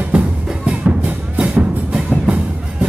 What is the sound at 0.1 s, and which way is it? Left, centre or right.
Music, right.